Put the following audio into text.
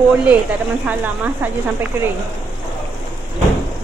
Boleh, tak ada masalah. Masak je sampai kering.